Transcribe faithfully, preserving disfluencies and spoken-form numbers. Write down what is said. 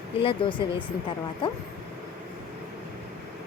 ఇలా దోశ వేసిన తర్వాత.